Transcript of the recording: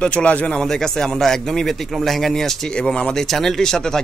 চলে আসবেন আমাদের কাছে, আমরা একদমই ব্যতিক্রম লেহেঙ্গা নিয়ে আসছি এবং আমাদের চ্যানেলটির সাথে থাকবেন।